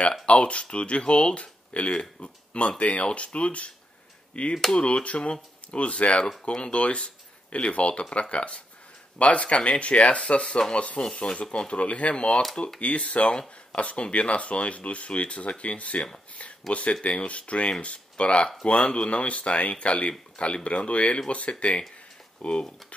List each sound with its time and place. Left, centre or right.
0.3 s speech: left
13.3 s speech: left